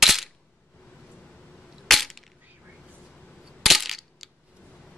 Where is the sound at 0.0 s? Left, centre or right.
Centre.